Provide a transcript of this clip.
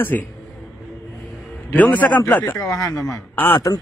Hace? ¿De dónde sacan plata? Yo estoy trabajando, hermano. Ah, están.